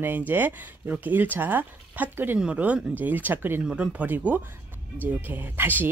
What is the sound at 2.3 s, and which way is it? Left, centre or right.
Speech, centre.